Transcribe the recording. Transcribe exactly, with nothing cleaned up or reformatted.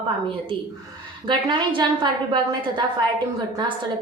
પામી હતી. ઘટનાની જાણ ફાયર વિભાગને થતાં ફાયર ટીમ ઘટના સ્થળે.